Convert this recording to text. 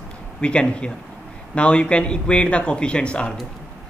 We can here. Now you can equate the coefficients are there.